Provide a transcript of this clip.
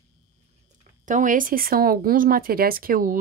Então, esses são alguns materiais que eu